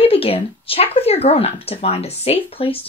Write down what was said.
We begin, check with your grown-up to find a safe place.